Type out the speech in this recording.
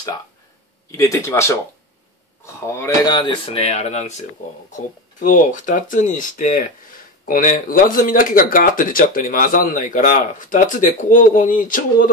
した。入れていきましょう。これがですね、あれなんですよ。こうコップを2つにして、こうね、上積みだけがガーッと出ちゃったり混ざんないから、2つで交互にちょうど。